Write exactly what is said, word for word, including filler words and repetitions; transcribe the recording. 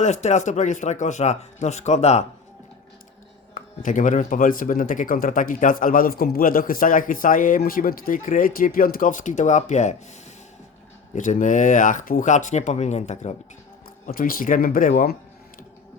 Ależ teraz to broni Strakosza. No szkoda. I tak możemy powoli sobie na takie kontrataki. Teraz Albanów Kumbula do Hysaja, Hysaje, musimy tutaj kryć i Piątkowski to łapie. Bierzemy, ach, Puchacz nie powinien tak robić. Oczywiście gramy bryłą.